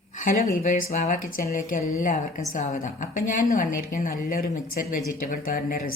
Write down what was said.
Hello weavers, വാവ കിച്ചണിലേക്ക് എല്ലാവർക്കും സ്വാഗതം. അപ്പം ഞാൻ ഇന്ന് വന്നിരിക്കുന്നത് നല്ലൊരു മിക്സഡ് വെജിറ്റബിൾ തോരന്റെ.